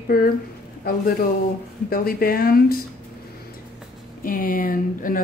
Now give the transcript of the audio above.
A little belly band, and another.